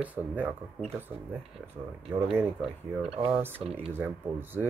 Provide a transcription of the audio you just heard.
했었네. 아까 끊겼었네. 그래서 여러 개니까 here are some examples.